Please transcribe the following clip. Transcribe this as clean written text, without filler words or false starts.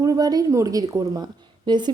বাড়ির মুরগির কোরমা। রেসিপি।